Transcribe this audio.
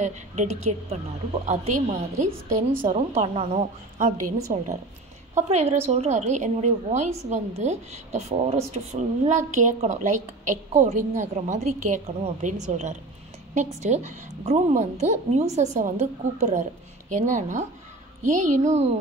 Dedicate பண்ணாரோ அதே மாதிரி ஸ்பென்சரும் பண்ணணும் அப்படின்னு சொல்கிறாரு. அப்புறம் இவர் சொல்கிறாரு, என்னுடைய வாய்ஸ் வந்து இந்த ஃபாரஸ்ட்டு ஃபுல்லாக கேட்கணும், like echo ring ஆகுற மாதிரி கேட்கணும் அப்படின்னு சொல்கிறாரு. நெக்ஸ்ட்டு க்ரூம் வந்து மியூசஸை வந்து கூப்பிட்றாரு. என்னன்னா, ஏன் இன்னும்